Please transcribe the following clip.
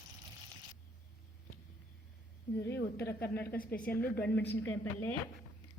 ಇದು ರೀ ಉತ್ತರ ಕರ್ನಾಟಕ ಸ್ಪೆಷಲ್ಲು ದೊಣ್ಣೆ ಮೆಣಸಿನ್ಕಾಯಿ ಪಲ್ಯ.